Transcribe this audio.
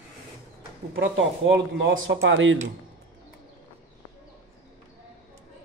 O protocolo do nosso aparelho.